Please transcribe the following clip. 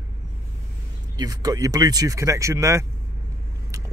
You've got your Bluetooth connection there.